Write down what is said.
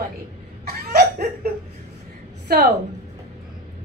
Funny. So.